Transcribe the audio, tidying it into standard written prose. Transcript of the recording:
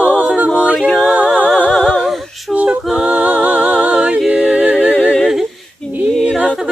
Моя шукає, і на.